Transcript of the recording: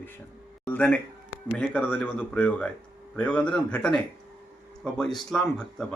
ಅಲ್ಲದೆ ಮೆಹಕರದಲ್ಲಿ ಒಂದು ಪ್ರಯೋಗ ಆಯಿತು. ಪ್ರಯೋಗ ಅಂದರೆ ಒಂದು ಘಟನೆ. ಒಬ್ಬ ಇಸ್ಲಾಂ ಭಕ್ತ.